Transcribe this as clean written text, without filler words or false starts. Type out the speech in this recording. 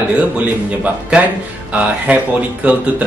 Boleh menyebabkan hair follicle tu.